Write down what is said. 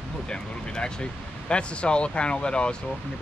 Pull it down a little bit actually. That's the solar panel that I was talking